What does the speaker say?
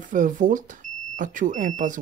Volt at 2 amp as